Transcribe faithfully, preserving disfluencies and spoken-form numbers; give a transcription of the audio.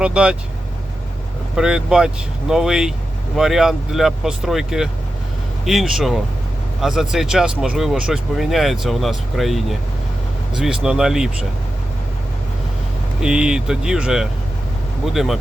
Продати, придбати новий варіант для постройки іншого. А за цей час, можливо, щось поміняється у нас в країні. Звісно, на ліпше. І тоді вже будемо.